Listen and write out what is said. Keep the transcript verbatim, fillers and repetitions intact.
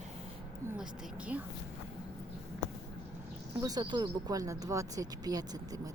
Ось такі. Висотою буквально двадцять п'ять сантиметрів.